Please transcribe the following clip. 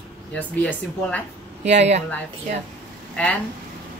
Just be a simple life. Simple life. Yeah. And.